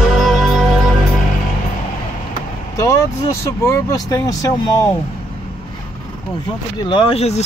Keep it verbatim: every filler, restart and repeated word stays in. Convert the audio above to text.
Todos os subúrbios têm o seu mall. Conjunto de lojas e